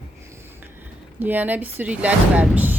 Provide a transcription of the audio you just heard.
Cihan'a bir sürü ilaç vermiş.